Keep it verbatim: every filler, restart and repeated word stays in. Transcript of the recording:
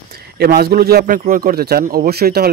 এই মাছগুলো যদি আপনি ক্রয় করতে চান অবশ্যই তাহলে।